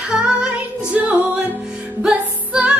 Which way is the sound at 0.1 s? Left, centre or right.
Centre.